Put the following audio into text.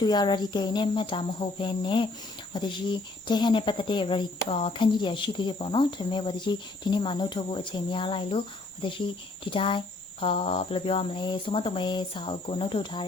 တူရ radical နဲ့မှတ်တာမဟုတ်ဘဲနဲ့ဝတရှိတဲ့ဟက်နဲ့ပတ်သက်တဲ့ radical ခန်းကြီးတွေရှိသေးတယ်ပေါ့နော်။ဒါပေမဲ့ဝတရှိဒီနေ့မှာနှုတ်ထုတ်ဖို့အချိန်များလိုက်လို့ဝတရှိဒီတိုင်းဘယ်လိုပြောရမလဲဆိုမတော့မဲစာအုပ်ကိုနှုတ်ထုတ်ထား။